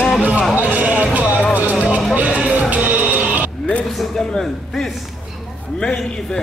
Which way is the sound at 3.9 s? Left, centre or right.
Centre.